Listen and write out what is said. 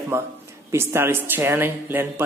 45 છે નહીં, લેન.